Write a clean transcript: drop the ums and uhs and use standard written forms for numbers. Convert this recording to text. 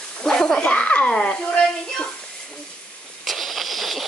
What's that? Tsura ninyo.